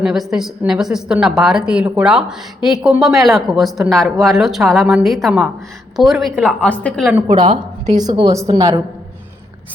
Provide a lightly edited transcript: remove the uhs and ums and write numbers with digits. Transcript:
నివసిస్తున్న భారతీయులు కూడా ఈ కుంభమేళాకు వస్తున్నారు. వారిలో చాలామంది తమ పూర్వీకుల అస్థికలను కూడా తీసుకువస్తున్నారు.